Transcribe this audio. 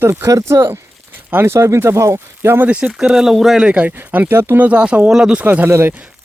तर खर्च आणि सोयाबीनचा भाव यामध्ये शेतकऱ्याला उरायला आहे काय, आणि त्यातूनच असा ओला दुष्काळ झालेला आहे.